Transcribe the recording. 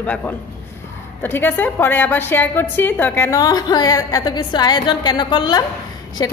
এখন তো ঠিক আছে, পরে আবার শেয়ার করছি। তো কেন এত কিছু আয়োজন কেন করলাম সেটা।